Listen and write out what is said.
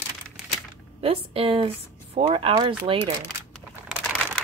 This is 4 hours later.